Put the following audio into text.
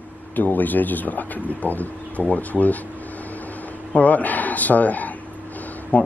Do all these edges, but I couldn't be bothered for what it's worth. Alright, so might